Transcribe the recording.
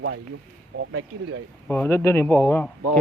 ไหวอยู่ ออกได้กินเรื่อย บ่เดี๋ยวนี้บ่ออกแล้ว บ่